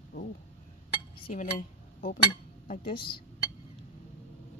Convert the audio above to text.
Ooh. See when they open like this?